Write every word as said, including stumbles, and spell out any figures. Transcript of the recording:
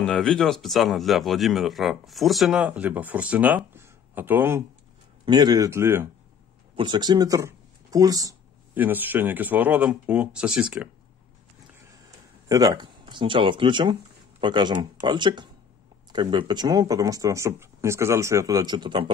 Видео специально для Владимира Фурсина, либо Фурсина, о том, меряет ли пульсоксиметр пульс и насыщение кислородом у сосиски. Итак, сначала включим, покажем пальчик. Как бы почему? Потому что, чтобы не сказали, что я туда что-то там.